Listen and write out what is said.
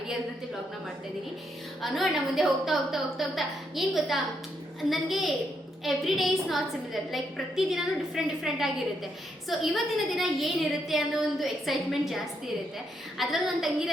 ಐಡಿಯಾದಂತೆ ವ್ಲಾಗ್ನ ಮಾಡ್ತಾಯಿದ್ದೀನಿ. ನೋಡೋಣ ಮುಂದೆ ಹೋಗ್ತಾ ಹೋಗ್ತಾ ಹೋಗ್ತಾ ಹೋಗ್ತಾ. ಏನು ಗೊತ್ತಾ, ನನಗೆ every day is not similar, like ಪ್ರತಿದಿನವೂ ಡಿಫ್ರೆಂಟ್ ಡಿಫ್ರೆಂಟ್ ಆಗಿರುತ್ತೆ. ಸೊ ಇವತ್ತಿನ ದಿನ ಏನಿರುತ್ತೆ ಅನ್ನೋ ಒಂದು ಎಕ್ಸೈಟ್ಮೆಂಟ್ ಜಾಸ್ತಿ ಇರುತ್ತೆ. ಅದರಲ್ಲೂ ನನ್ನ ತಂಗಿ.